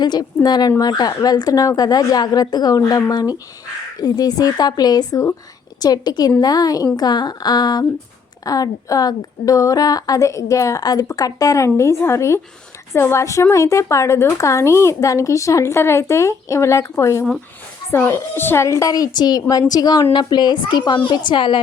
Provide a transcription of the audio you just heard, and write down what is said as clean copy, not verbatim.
చెప్తున్నారనమాట, వెళ్తున్నావు కదా జాగ్రత్తగా ఉండమ్మా అని. ఇది సీతా ప్లేసు. చెట్టు కింద ఇంకా డోరా అదే అది కట్టారండి, సారీ. సో వర్షం అయితే పడదు, కానీ దానికి షెల్టర్ అయితే ఇవ్వలేకపోయాము. సో షెల్టర్ ఇచ్చి మంచిగా ఉన్న ప్లేస్కి పంపించాలని.